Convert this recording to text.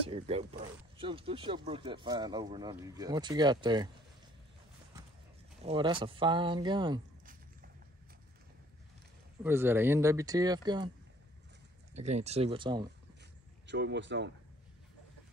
Here GoPro. Show Brooke that fine over and under you got. What you got there? Oh, that's a fine gun. What is that, a NWTF gun? I can't see what's on it. Show him what's on it.